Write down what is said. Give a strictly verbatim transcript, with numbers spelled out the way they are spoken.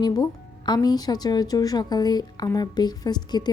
নিব। আমি সচরাচর সকালে আমার ব্রেকফাস্ট খেতে।